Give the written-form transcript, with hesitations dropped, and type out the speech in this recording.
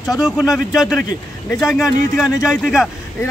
చదువుకున్న విద్యార్థులకి నిజంగా నీతిగా నిజాయితీగా.